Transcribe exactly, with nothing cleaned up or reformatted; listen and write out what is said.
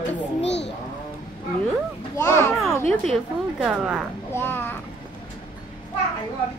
It's me. You? Yes. Wow, beautiful girl 啊！ Yeah.